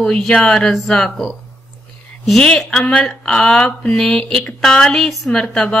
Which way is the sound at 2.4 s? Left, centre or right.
Centre.